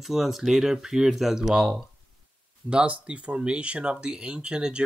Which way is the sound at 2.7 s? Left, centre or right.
Right.